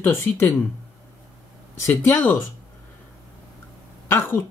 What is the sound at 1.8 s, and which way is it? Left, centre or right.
Speech, left.